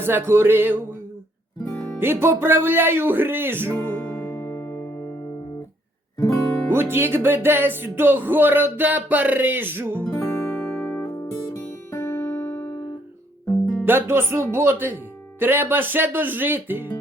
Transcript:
Закурив і поправляю грижу. Утік би десь до города Парижу. Та до суботи треба ще дожити.